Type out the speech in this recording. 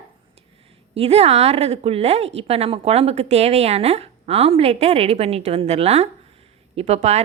இது ஆறுறதுக்குள்ளே இப்போ நம்ம குழம்புக்கு தேவையான ஆம்லேட்டை ரெடி பண்ணிட்டு வந்துடலாம். இப்போ.